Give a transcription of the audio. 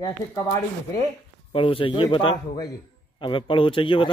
ऐसे कबाड़ी निकले। पढ़ो चाहिए बता। हो गई। अब पढ़ो चाहिए बता।